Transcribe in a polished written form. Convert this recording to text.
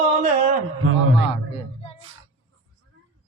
ને.